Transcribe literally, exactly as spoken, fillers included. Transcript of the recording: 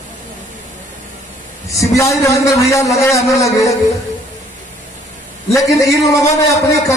CBI Ravindra भैया लगे या न लगे, लेकिन इन लोगों ने अपनी।